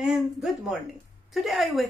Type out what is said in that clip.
And good morning. Today I wake